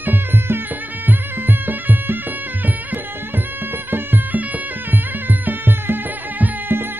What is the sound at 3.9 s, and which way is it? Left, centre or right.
Music, right.